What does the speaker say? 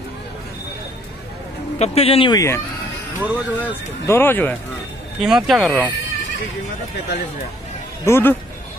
कब की जनी हुई है? 2 रोज हुए इसको। 2 रोज हुए। कीमत क्या कर रहा हूँ? इसकी कीमत है 45,000। दूध?